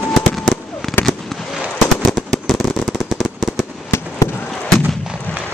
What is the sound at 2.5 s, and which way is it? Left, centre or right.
Fireworks, centre.